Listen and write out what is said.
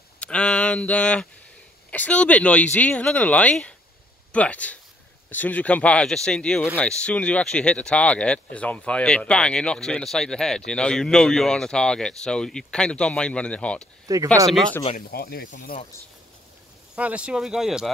And it's a little bit noisy, I'm not going to lie. But as soon as you come past, I was just saying to you, wasn't I? As soon as you actually hit the target, it's on fire. It bang, it knocks you in the side of the head. You know you're on a target, so you kind of don't mind running it hot. Plus, I'm used to running it hot anyway from the Knox. Right, let's see what we got here, bud.